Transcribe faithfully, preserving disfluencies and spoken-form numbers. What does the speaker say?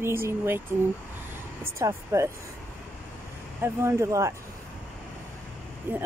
Easy awakening. It's tough, but I've learned a lot. You know,